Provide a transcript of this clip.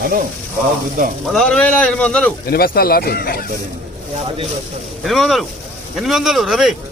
చూద్దాం. 16,800. ఎన్ని బస్తాలు లాటు? 800, 800 రవి.